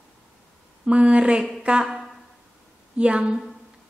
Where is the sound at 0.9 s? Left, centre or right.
Right.